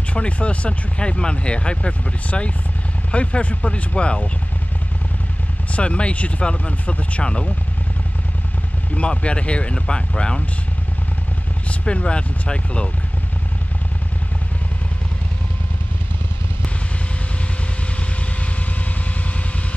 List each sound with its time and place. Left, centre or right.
0.1 s speech: left
5.7 s speech: left
8.9 s speech: left
11.8 s speech: left